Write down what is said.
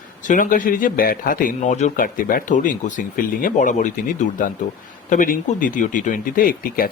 শ্রীলঙ্কা সিরিজে ব্যাট হাতে নজর কাটতে ব্যর্থ রিঙ্কু সিং। ফিল্ডিংয়ে বরাবরই তিনি দুর্দান্ত। তবে রিঙ্কু দ্বিতীয় টি-20তে একটি ক্যাচ।